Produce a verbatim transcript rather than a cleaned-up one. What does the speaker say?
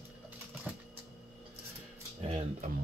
And a